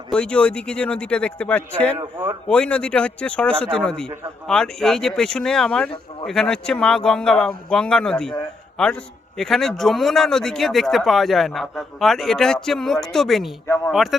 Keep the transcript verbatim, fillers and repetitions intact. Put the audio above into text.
ওই যে ওইদিকে যে নদীটা দেখতে পাচ্ছেন, ওই নদীটা হচ্ছে সরস্বতী নদী। আর এই যে পেছনে আমার এখানে হচ্ছে মা গঙ্গা, গঙ্গা নদী। আর এখানে যমুনা নদীকে দেখতে পাওয়া যায় না। আর এটা হচ্ছে মুক্তবেণী, অর্থাৎ।